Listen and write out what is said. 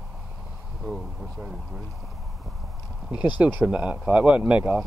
Oh, what's that, mate? You can still trim that out, Kai. It weren't mega.